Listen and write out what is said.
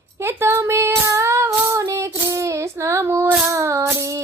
હે તમે આવો ને કૃષ્ણ મુરારી.